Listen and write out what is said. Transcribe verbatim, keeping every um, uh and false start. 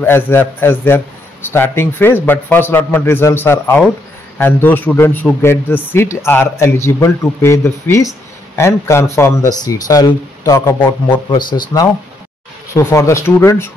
as their, as their starting phase, but first allotment results are out and those students who get the seat are eligible to pay the fees and confirm the seat. So I'll talk about more process now. So for the students